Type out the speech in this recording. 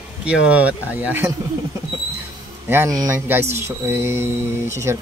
Cute. Ayan. Ayan guys, i-share.